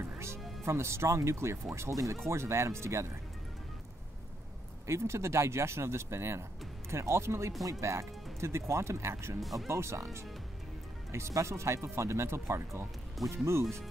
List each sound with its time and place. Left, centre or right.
0.0 s music: right
0.7 s speech: right
2.2 s speech: right
4.8 s speech: right
9.4 s speech: centre
9.7 s speech: right